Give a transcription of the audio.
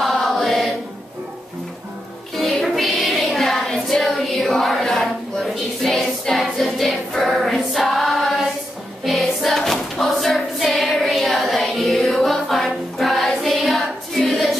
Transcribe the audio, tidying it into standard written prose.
Solid. Keep repeating that until you are done. With each space that's a different size. It's the whole surface area that you will find rising up to the